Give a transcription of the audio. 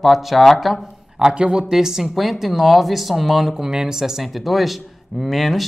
Pachaca. Aqui eu vou ter 59 somando com menos 62, menos